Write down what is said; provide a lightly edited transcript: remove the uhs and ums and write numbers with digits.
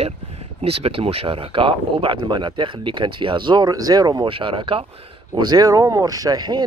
نسبة المشاركة، وبعض المناطق اللي كانت فيها zéro مشاركة و zéro مرشحين.